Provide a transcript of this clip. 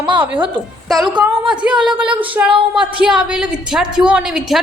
આવ્યું હતું. તાલુકાઓમાંથી અલગ અલગ શાળાઓમાંથી આવેલ વિદ્યાર્થીઓ અને વિદ્યાર્થી.